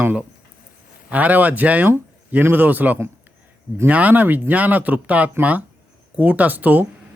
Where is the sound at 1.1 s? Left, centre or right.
Right.